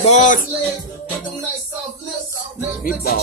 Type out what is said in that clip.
Boss. Meatball.